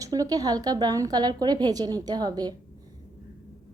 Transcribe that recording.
গুলোকে হালকা brown colour করে ভেজে নিতে হবে।